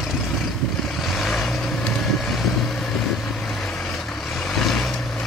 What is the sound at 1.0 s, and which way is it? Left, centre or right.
Vehicle, centre.